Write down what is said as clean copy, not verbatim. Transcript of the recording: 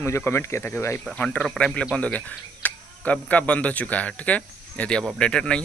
मुझे कमेंट किया था कि भाई हंटर और प्राइम प्ले बंद हो गया, कब का बंद हो चुका है, ठीक है। यदि आप अपडेटेड नहीं।